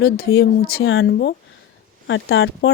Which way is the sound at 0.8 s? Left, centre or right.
Left.